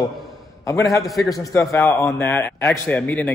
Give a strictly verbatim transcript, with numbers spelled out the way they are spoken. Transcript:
I'm gonna have to figure some stuff out on that. Actually, I'm meeting a